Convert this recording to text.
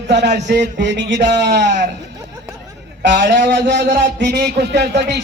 असे देणगीदार. टाळ्या वाजवा जरा तिन्ही कुस्त्यांसाठी.